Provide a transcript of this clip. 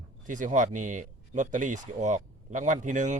ที่สิฮอดนี่ลอตเตอรี่สิออกรางวัลที่หนึ่ง